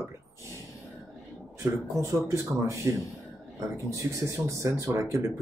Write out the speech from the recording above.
Je le conçois plus comme un film, avec une succession de scènes sur laquelle le